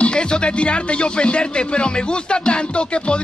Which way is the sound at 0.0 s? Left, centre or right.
Left.